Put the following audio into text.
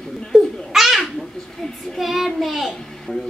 Ah! It scared me.